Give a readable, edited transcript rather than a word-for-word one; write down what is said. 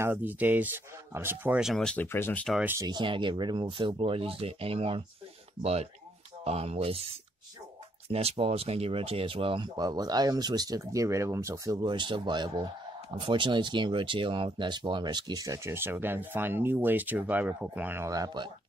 These days. Supporters are mostly Prism Stars, so you can't get rid of them with Fildor these days anymore. But with Nest Ball, it's going to get rotated as well. But with items, we still could get rid of them, so Fildor is still viable. Unfortunately, it's getting rotated along with Nest Ball and Rescue Stretcher, so we're going to find new ways to revive our Pokemon and all that, but.